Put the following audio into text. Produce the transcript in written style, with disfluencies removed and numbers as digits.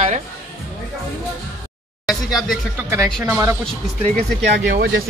जैसे कि आप देख सकते हो कनेक्शन हमारा कुछ इस तरीके से किया गया हुआ है। जैसे।